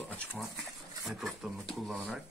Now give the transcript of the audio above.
Açma metotlarını kullanarak.